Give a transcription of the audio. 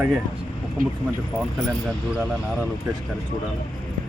అలాగే ఉప ముఖ్యమంత్రి పవన్ కళ్యాణ్ గారిని చూడాలా, నారా లోకేష్ గారిని చూడాలా.